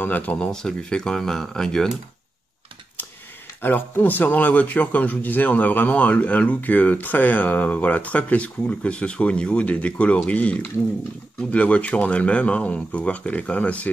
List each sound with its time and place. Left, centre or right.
0.0 s speech: left
0.5 s speech: centre
3.6 s speech: left